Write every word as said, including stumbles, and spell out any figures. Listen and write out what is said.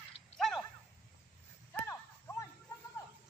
Ten off. Ten off. Come on. Go, go, go.